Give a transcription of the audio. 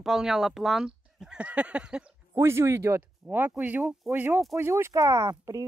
Выполняла план. Кузю идет. О, Кузю, Кузю, Кузюшка, привет.